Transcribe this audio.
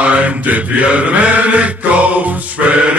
I'm Dippy Domenico, spread.